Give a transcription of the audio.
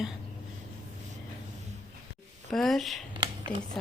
Pepper tei.